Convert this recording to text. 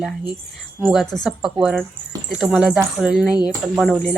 आहे मुगाचं सप्पक वरण, ते तुम्हाला दाखवलेलं नाही आहे पण बनवलेलं.